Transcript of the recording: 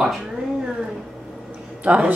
Watch.